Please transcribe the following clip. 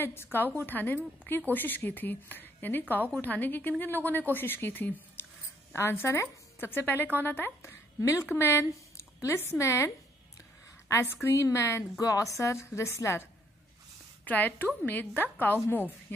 काऊ को उठाने की कोशिश की थी, यानी काऊ को उठाने की किन किन लोगों ने कोशिश की थी? आंसर है, सबसे पहले कौन आता है? Milkman, policeman, ice cream man, grocer, wrestler try to make the cow move.